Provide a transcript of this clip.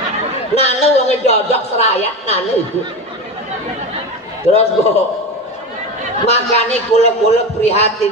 Nana wonge dodok serayat nana ibu. Terus Bu, makanya kula-kula prihatin.